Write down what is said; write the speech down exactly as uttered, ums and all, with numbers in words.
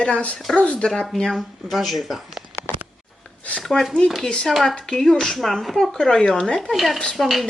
Teraz rozdrabniam warzywa. Składniki sałatki już mam pokrojone, tak jak wspominałam.